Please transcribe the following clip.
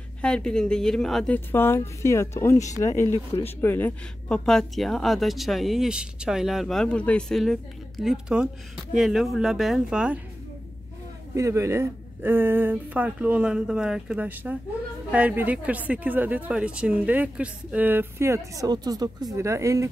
Her birinde 20 adet var. Fiyatı 13 lira 50 kuruş. Böyle papatya, ada çayı, yeşil çaylar var. Burada ise Lipton Yellow Label var. Bir de böyle farklı olanı da var arkadaşlar. Her biri 48 adet var içinde. Fiyatı ise 39 lira 50.